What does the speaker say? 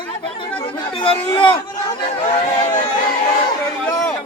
വിട്ടുതരില്ല.